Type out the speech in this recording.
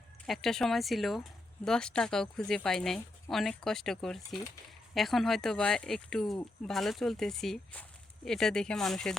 একটা সময় ছিল 10 টাকাও খুঁজে পাই নাই, অনেক কষ্ট করছি। এখন হয়তো বা একটু ভালো চলতেছি, এটা দেখে মানুষের।